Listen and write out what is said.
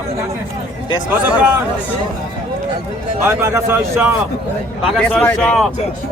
কতক্ষণ? হয় পাকা 600, পাকা 600।